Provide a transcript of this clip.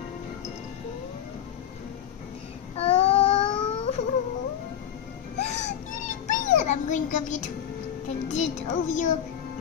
Oh, you lick my ear. I'm going to grab it. Take it over your.